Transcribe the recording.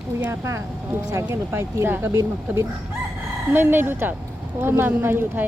ปู่ย่าป้าอยู่สระแก้วหรือไปจีนหรือกระบินกระบิน ไม่รู้จัก เพราะว่ามาอยู่ไทย。